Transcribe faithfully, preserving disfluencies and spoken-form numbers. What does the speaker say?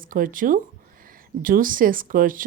చేసుకోవచ్చు, జ్యూస్ చేసుకోవచ్చు.